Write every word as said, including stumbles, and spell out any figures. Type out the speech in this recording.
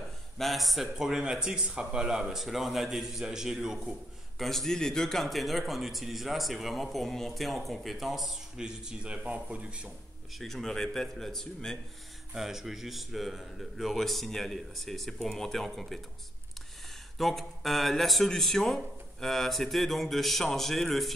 ben, cette problématique ne sera pas là, parce que là, on a des usagers locaux. Quand je dis les deux containers qu'on utilise là, c'est vraiment pour monter en compétences. Je ne les utiliserai pas en production. Je sais que je me répète là-dessus, mais euh, je veux juste le, le, le resignaler. C'est pour monter en compétences. Donc, euh, la solution, euh, c'était donc de changer le fichier.